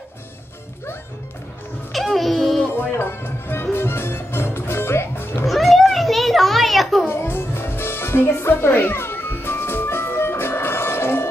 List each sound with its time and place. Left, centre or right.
1.9 s music: centre
2.7 s music: left
5.5 s a sound: centre
7.1 s music: left